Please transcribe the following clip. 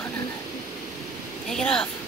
Take it off.